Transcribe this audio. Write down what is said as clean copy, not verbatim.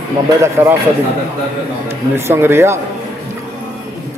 Una bella caraffa di sangria.